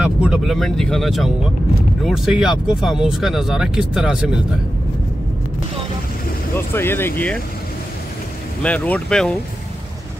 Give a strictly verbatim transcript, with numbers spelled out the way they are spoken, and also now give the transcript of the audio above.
आपको डेवलपमेंट दिखाना चाहूँगा, रोड से ही आपको फार्म हाउस का नज़ारा किस तरह से मिलता है। दोस्तों ये देखिए, मैं रोड पे हूँ।